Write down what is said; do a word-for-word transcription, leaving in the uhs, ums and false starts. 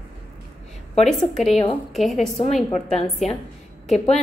Por eso creo que es de suma importancia que puedan